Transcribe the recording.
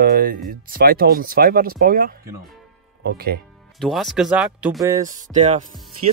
2002 war das Baujahr? Genau. Okay. Du hast gesagt, du bist der